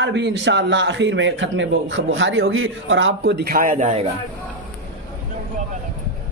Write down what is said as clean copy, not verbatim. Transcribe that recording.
भी इंशाअल्लाह आखिर में ख़त्म बुखारी होगी और आपको दिखाया जाएगा।